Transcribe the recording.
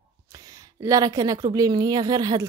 لا راه كناكلو باليمنيه غير هاد.